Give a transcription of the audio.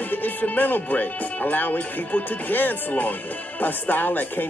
The instrumental breaks, allowing people to dance longer, a style that came